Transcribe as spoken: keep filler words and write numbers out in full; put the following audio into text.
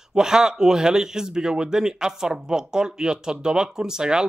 Waxa uu helay xisbiga Wadani afar boqol iyo toddoba kun sagaal.